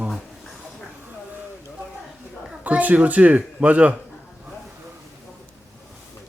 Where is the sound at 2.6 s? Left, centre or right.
Right.